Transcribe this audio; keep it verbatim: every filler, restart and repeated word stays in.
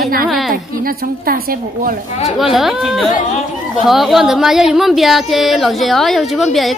Nó nó sống ta sẽ bộ qua lại. Qua nữa. Họ quan được mà giờ mong bia thì老热哦，要去mong bia.